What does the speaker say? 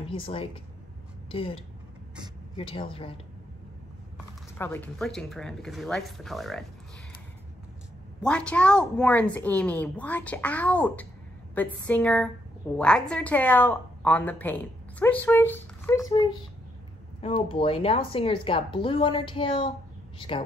He's like, dude, your tail's red. It's probably conflicting for him because he likes the color red. Watch out, warns Amy, watch out. But Singer wags her tail on the paint. Swish, swish, swish, swish. Oh boy, now Singer's got blue on her tail. She's got